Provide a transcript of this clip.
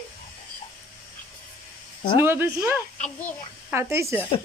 شنو هو بسمة؟ عطيشه. عطيشه.